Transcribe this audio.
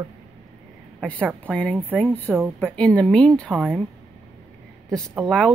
I start planning things. So, but in the meantime, this allows